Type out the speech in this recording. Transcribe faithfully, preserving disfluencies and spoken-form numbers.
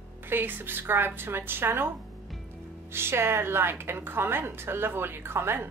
Please subscribe to my channel, share, like and comment. I love all your comments.